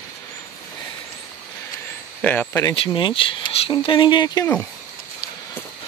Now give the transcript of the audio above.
É, aparentemente, acho que não tem ninguém aqui não.